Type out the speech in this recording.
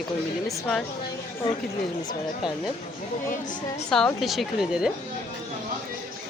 Begonvilimiz var. Orkidelerimiz var efendim. Sağ olun, teşekkür ederim.